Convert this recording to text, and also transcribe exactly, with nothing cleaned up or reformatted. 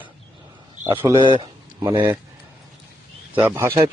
আসলে মানে যা ভাষায়।